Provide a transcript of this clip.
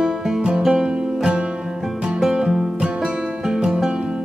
(no speech)